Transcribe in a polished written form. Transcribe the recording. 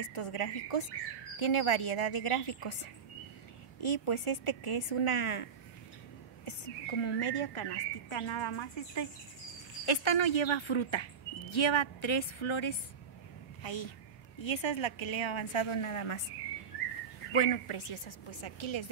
Estos gráficos, tiene variedad de gráficos. Y pues este que es como media canastita nada más. Esta no lleva fruta, lleva tres flores ahí. Y esa es la que le he avanzado nada más. Bueno, preciosas, pues aquí les